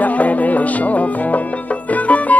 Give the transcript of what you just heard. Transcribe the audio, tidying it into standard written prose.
Les chauffeurs.